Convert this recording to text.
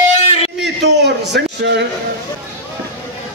طور.